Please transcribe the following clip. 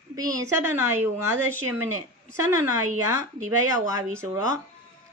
ပြီးရင် 11နာရီကို58မိနစ်12နာရီကဒီဘက်ရောက်သွားပြီဆိုတော့။